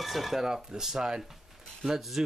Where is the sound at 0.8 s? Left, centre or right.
Centre.